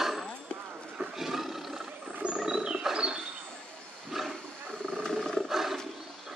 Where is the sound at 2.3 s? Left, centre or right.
Centre.